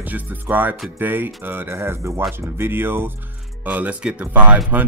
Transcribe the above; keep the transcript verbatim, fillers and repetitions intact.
Just subscribe today uh, that has been watching the videos. Uh, let's get to five hundred.